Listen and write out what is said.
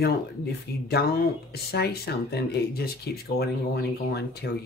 If you don't say something, it just keeps going and going and going until